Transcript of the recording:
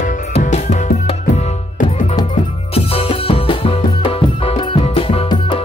(no speech)